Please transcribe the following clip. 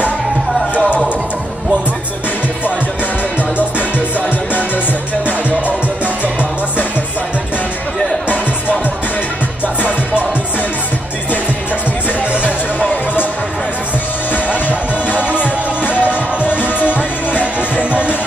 Yo, wanted to be a fireman and I lost the desire, man. The second I got old enough to buy myself a cider can. Yeah, I was a smart little kid, that's like a part of me since. These days you can catch me sitting on the bench in a park with a lot of regrets.